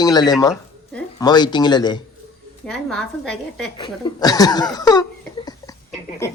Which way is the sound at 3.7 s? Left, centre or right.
Centre.